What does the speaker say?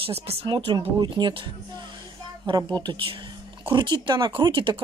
Сейчас посмотрим, будет, нет, работать. Крутить-то она крутит, так.